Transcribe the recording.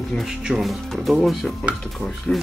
Що у нас продалося? Ось така ось.